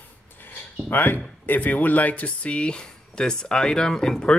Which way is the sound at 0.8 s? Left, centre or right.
Left.